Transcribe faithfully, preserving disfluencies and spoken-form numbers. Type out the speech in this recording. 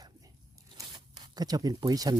ก็จะเป็นปุ๋ยชั้น